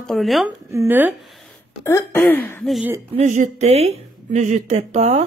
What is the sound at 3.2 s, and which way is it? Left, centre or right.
Speech, right.